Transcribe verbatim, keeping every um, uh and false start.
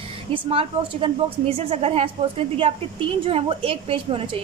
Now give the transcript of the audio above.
ये small pox, chicken pox, measles अगर है सपोज करें, तो ये आपके तीन जो हैं वो एक पेज पे होने चाहिए।